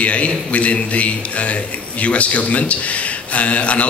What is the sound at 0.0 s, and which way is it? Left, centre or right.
Speech, left.